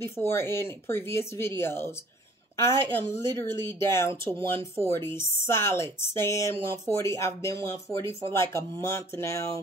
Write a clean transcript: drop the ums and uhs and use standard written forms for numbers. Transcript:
Before in previous videos, I am literally down to 140 solid, staying 140. I've been 140 for like a month now.